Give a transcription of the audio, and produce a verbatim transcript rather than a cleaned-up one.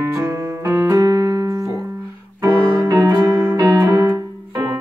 Two and three, four. One and two and three, four.